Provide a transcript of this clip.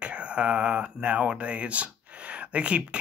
nowadays. They keep